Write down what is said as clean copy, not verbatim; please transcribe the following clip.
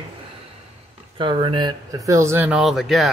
Covering it, it fills in all the gaps.